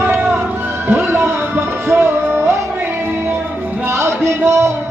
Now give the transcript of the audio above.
بھلاں بخشو میریاں۔ راج نہ۔